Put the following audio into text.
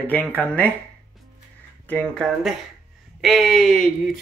玄関ね。玄関で、